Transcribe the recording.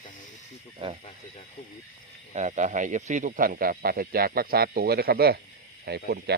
ก็ให้ FC ทุกท่านปราศจากโควิด ก็ให้ FC ทุกท่านก็ปราศจากรักษาตัวไว้นะครับเด้อให้พ้นจาก